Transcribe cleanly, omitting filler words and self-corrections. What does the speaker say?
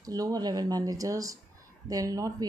Lower level managers, they will not be